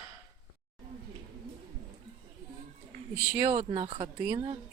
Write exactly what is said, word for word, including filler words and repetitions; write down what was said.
І ще одна хатина.